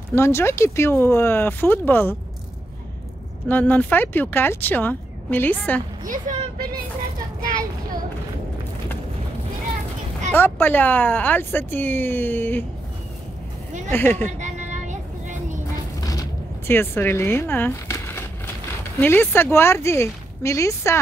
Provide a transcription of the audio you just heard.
Non giochi più football? Non fai più calcio, Melissa? Io sono appena entrato a calcio. Però anche Oppala, alzati! Io non sto guardando la mia sorellina. Tia sorellina. Melissa, guardi! Melissa!